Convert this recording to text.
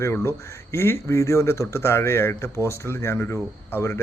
ഉള്ളൂ. ഈ വീഡിയോന്റെ തൊട്ട് താഴെയായിട്ട് പോസ്റ്ററിൽ ഞാനൊരു അവരുടെ